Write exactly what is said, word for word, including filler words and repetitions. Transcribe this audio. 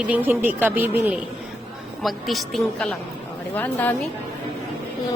Hindi, hindi ka bibili. Mag-testing ka lang. O, di ba? Ang dami.